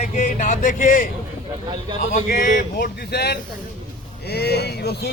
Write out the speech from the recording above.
না দেখে আমাকে ভোট দিছেন এই রসুল।